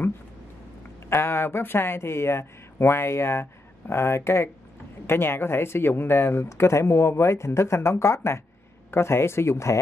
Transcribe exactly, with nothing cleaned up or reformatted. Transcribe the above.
À, website thì ngoài à, à, cái cả nhà có thể sử dụng, có thể mua với hình thức thanh toán code nè, có thể sử dụng thẻ.